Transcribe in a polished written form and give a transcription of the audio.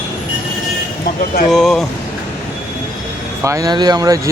তো ফাইনালি আমরা।